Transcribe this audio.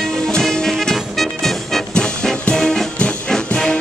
(no speech)